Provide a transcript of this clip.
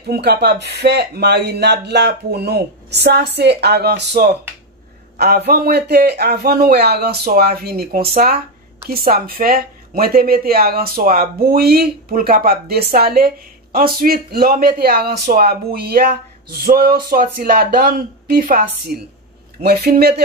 Pou m kapab fè marinad la pou nou. Sa se aransò. Avan nou wè aransò a vini konsa, kisa m fè? Mwen te mete aransò a bouyi pou l kapab desale. Answit, lè w mete aransò a bouyi a, zo yo sòti ladan l pi fasil. Mwen fin mete.